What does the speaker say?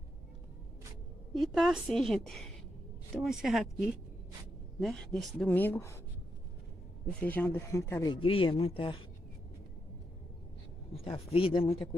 E tá assim, gente. Então vou encerrar aqui, né? Nesse domingo. Desejando muita alegria, muita, muita vida, muita coisa.